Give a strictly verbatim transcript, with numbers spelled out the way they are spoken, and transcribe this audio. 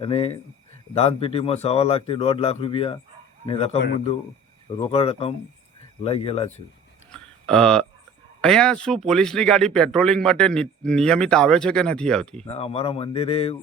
અને દાનપેટીમાં સવા લાખથી દોઢ લાખ રૂપિયાની રકમ મુદ્દો રોકડ રકમ લઈ ગયેલા છે. અ, અહીંયા શું પોલીસની ગાડી પેટ્રોલિંગ માટે નિ- નિયમિત આવે છે કે નથી આવતી? ના, અમારા મંદિરે.